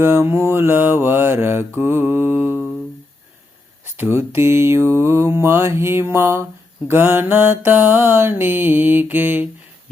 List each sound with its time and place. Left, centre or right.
0.0 s mantra: right
3.8 s mantra: right